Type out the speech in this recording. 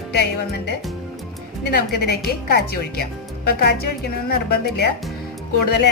ആയി വന്നിട്ടുണ്ട്. ഇനി നമുക്കിതിലേക്ക് കാച്ചി ഒഴിക്കാം. അപ്പൊ കാച്ചി ഒഴിക്കണമെന്ന് നിർബന്ധമില്ല, കൂടുതൽ.